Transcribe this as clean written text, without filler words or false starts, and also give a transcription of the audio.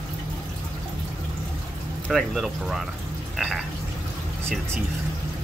They're like little piranha. Aha. See the teeth.